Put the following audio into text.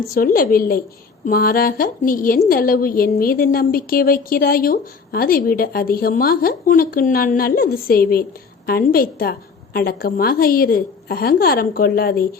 சொல்லவில்லை. மாறாக நீ எந்த அளவு என் மீது நம்பிக்கை வைக்கிறாயோ அதைவிட அதிகமாக உனக்கு நான் நல்லது செய்வேன். அன்பைத்தா, அடக்கமாக இரு, அகங்காரம் கொள்ளாதே.